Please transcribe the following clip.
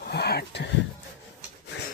8.